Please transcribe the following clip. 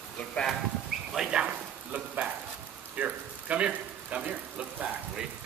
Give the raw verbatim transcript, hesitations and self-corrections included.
Look back. Lay down. Look back. Here. Come here. Come here. Look back. Wait.